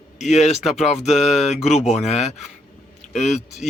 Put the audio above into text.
Jest naprawdę grubo, nie?